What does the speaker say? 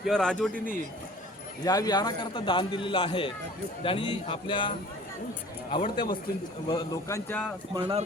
किंवा राजवटींनी या विहाराकरता दान दिलेलं आहे. त्यांनी आपल्या आवडत्या वस्तू लोकांच्या स्मरणार्थ.